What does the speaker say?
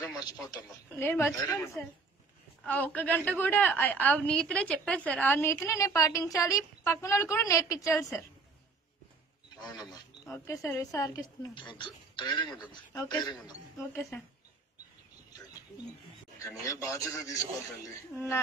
మర్చిపోతామ్మా. నేను మర్చిపోను సార్. ఆ ఒక్క గంట కూడా ఆ నీతిలో చెప్పారు సార్. ఆ నీతిని నేను పాటించాలి, పక్కన వాళ్ళు కూడా నేర్పించాలి సార్. అవునమ్మా. ఓకే సార్, సార్కి ఇస్తున్నాను. ధైర్యంగా ఉంటుంది. Okay. ధైర్యంగా ఉండమ్మా. Okay sir. ఇంకా నువ్వే బాధ్యత తీసుకోవాలి తల్లి. నా.